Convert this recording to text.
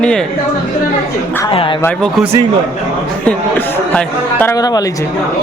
নিয়ে। হায় হায়, ভাইপো খুশি নয়। হায়, তারা কথা পালিয়েছে।